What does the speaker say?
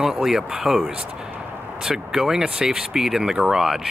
Opposed to going a safe speed in the garage.